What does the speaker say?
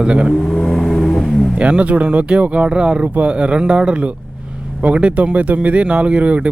దగ్గర. అన్న చూడండి, ఒకే ఒక ఆర్డర్ 6 రూపాయలు, 2 ఆర్డర్లు, 1.99, 4.21.